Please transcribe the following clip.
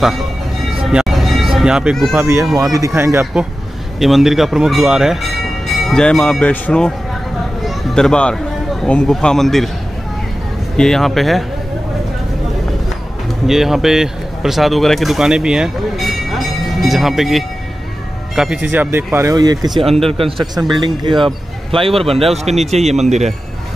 यहाँ पे एक गुफा भी है, वहाँ भी दिखाएंगे आपको। ये मंदिर का प्रमुख द्वार है। जय माँ वैष्णो दरबार ओम गुफा मंदिर ये यहाँ पे है। ये यहाँ पे प्रसाद वगैरह की दुकानें भी हैं, जहाँ पे कि काफ़ी चीज़ें आप देख पा रहे हो। ये किसी under construction building flyover बन रहा है, उसके नीचे ही ये मंदिर है।